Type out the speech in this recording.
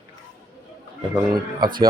এখন আছি।